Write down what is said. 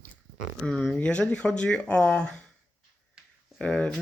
Jeżeli chodzi o